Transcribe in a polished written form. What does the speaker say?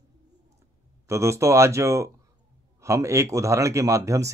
तो दोस्तों, आज हम एक उदाहरण के माध्यम से।